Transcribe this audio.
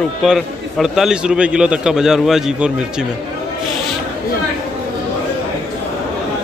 ऊपर 48 रुपये किलो तक का बाजार हुआ है G4 मिर्ची में।